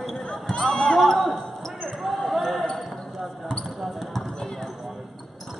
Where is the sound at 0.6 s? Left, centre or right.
Centre.